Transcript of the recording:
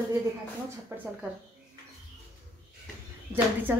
जल्दी दिखाती हूँ छत पर चलकर, जल्दी चल।